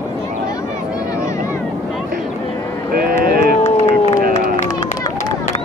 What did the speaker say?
Evet, çok güzel ha.